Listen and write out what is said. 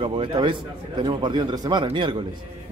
Porque esta vez tenemos partido entre semanas, el miércoles.